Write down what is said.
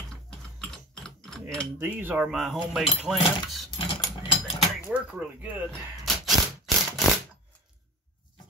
And these are my homemade clamps. They work really good.